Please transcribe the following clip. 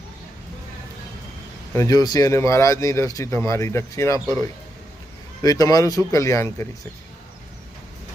અને જોશી અને મહારાજની દ્રષ્ટિ તમારી દક્ષિણા પર હોય તો એ તમારું શું કલ્યાણ કરી શકે?